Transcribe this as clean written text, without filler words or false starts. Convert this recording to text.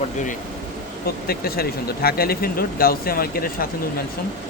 জুড়ে প্রত্যেকটা শাড়ি সুন্দর। ঢাকা এলিফেন্ট রোড, গাউসিয়া মার্কেটের সাথে নূর ম্যানশন।